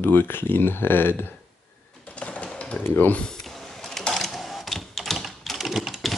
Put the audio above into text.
Do a clean head. There you go.